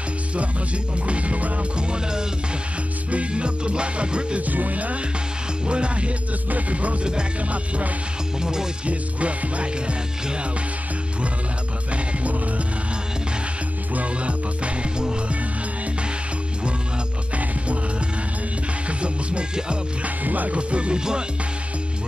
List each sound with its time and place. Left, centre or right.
1.0 s music: right
1.8 s music: right
4.4 s music: right
5.7 s music: right
8.4 s music: centre
8.8 s music: right
11.9 s music: right
13.9 s music: right
18.9 s music: right
20.2 s music: right
20.5 s music: right